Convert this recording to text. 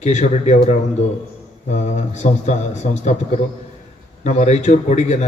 ಕೇಶವರೆಡ್ಡಿ ಅವರ ಒಂದು ಸಂಸ್ಥಾಪಕರು, ನಮ್ಮ ರಾಯಚೂರು ಕೊಡುಗೆನ.